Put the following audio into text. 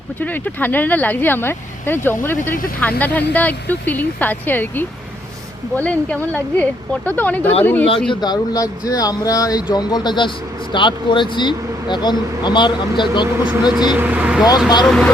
প্রচুর একটু ঠান্ডা ঠান্ডা লাগছে আমার, কারণ জঙ্গলের ভেতরে একটু ঠান্ডা ঠান্ডা একটু ফিলিংস আছে আর কি। বলেন কেমন লাগছে? ফটো তো অনেকগুলো তুলে নিয়েছি। দারুণ লাগছে, দারুণ লাগছে। আমরা এই জঙ্গলটা জাস্ট স্টার্ট করেছি। এখন আমি যতটুকু শুনেছি 10-12।